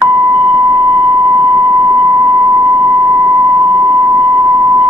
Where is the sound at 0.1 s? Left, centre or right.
Centre.